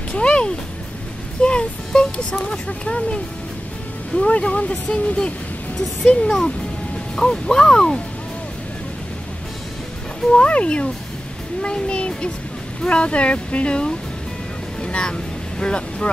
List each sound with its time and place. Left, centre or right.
0.1 s music: centre
2.4 s speech: centre
4.8 s music: centre
10.3 s speech: left